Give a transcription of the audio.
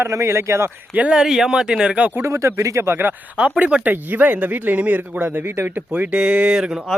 காரணமே இலக்கியா தான். எல்லாரையும் ஏமாத்தின்னு இருக்கா, குடும்பத்தை பிரிக்க பார்க்குறா. அப்படிப்பட்ட இவ இந்த வீட்டில் இனிமேல் இருக்கக்கூடாது, இந்த வீட்டை விட்டு போயிட்டே இருக்கணும்.